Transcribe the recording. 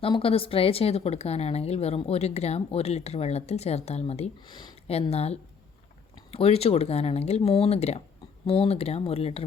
നമുക്കത് സ്പ്രേ ചെയ്ത് കൊടുക്കാനാണെങ്കിൽ വെറും 1 ഗ്രാം 1 ലിറ്റർ വെള്ളത്തിൽ ചേർത്താൽ മതി. എന്നാൽ ഒഴിച്ചു കൊടുക്കാനാണെങ്കിൽ 3 ഗ്രാം 1 ലിറ്റർ.